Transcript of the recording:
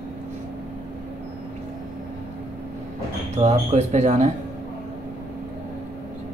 तो आपको इस पर जाना है।